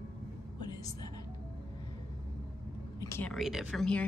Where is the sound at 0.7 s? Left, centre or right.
Centre.